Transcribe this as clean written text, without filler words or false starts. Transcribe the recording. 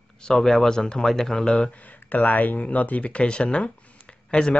Software version ថ្មីនៅខាងលើកន្លែង notification ហ្នឹងហើយសម្រាប់។